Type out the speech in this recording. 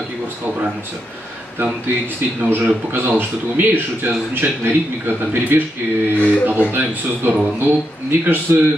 Егор сказал правильно все. Там ты действительно уже показал, что ты умеешь, у тебя замечательная ритмика, там перебежки, double time, все здорово. Но мне кажется,